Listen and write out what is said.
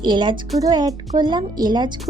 এলাচ গুঁড়ো অ্যাড করলাম। এলাচ।